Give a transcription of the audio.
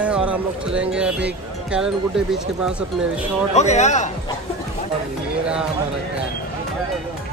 और हम लोग चलेंगे अभी कैलनगुड्डे बीच के पास अपने रिसोर्ट में। और ये रहा हमारा कैब।